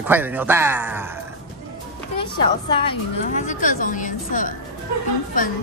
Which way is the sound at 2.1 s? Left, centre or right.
Centre.